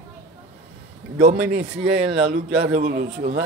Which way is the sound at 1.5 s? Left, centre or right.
Right.